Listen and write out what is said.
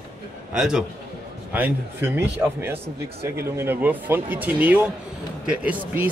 Also, ein für mich auf den ersten Blick sehr gelungener Wurf von Itineo, der SB